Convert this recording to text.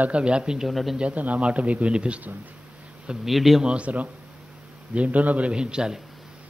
దాకా వ్యాపించి ఉండడం చేత నా మాట మీకు వినిపిస్తుంది. మీడియం అవసరం, దేంట్లోనో ప్రవహించాలి.